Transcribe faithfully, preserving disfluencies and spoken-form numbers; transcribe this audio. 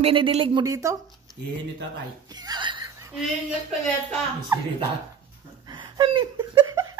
Dinidilig mo dito? Ihi ni tatay. Ihi ni Paleta. Ihi ni tatay. Ano?